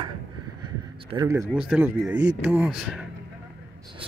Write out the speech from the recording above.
Espero que les gusten los videitos.